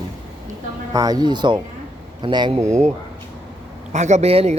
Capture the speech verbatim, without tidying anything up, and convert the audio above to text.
ปลายี่สก พะแนงหมู ปลากระเบนอีก